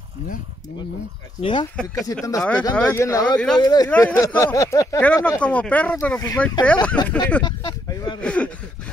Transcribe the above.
Mira, no, no. Mira. Casi te andas pegando ahí en la vaca, mira, mira, mira, mira, queda uno como perro, pero pues no hay pedo. Ahí va.